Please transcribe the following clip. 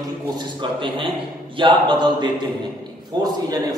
की कोशिश करते हैं या बदल देते हैं। Force is an.